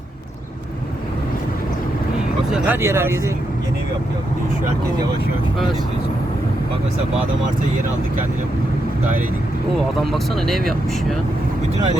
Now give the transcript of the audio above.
İyi, güzel. Her yer her yeri. Yeni ev yapıyor. Değişiyor. Herkes yavaş yavaş. Evet. Değişiyor. Bak mesela Bağdam arsayı yeni aldı kendine daire dikti. O adam baksana ne ev yapmış ya. Bütün aile.